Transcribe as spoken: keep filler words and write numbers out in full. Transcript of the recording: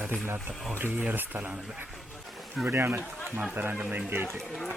ഇല്ലാത്ത ഒരേ ഒരു സ്ഥലമാണിത്. ഇവിടെയാണ് മാത്തേരാന്റെ മെയിൻ ഗേറ്റ്.